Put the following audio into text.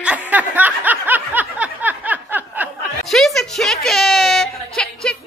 She's a chicken. Chick, chick.